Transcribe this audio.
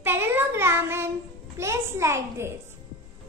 Parallelogram and place like this.